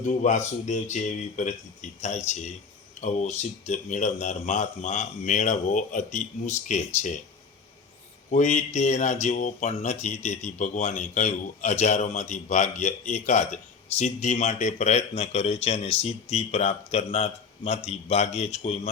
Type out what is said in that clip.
બધું વાસુદેવ છે એવી પ્રતીતિ થાય છે. આવો સિદ્ધ મેળવનાર મહાત્મા મેળવવો અતિ મુશ્કેલ છે. કોઈ તેના જેવો પણ નથી. તેથી ભગવાને કહ્યું, હજારોમાંથી ભાગ્યે એકાદ સિદ્ધિ માટે પ્રયત્ન કરે છે અને સિદ્ધિ પ્રાપ્ત કરનારમાંથી ભાગ્યે જ કોઈ.